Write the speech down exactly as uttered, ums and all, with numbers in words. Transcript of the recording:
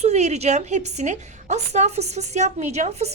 Su vereceğim hepsini. Asla fıs fıs yapmayacağım. Fıs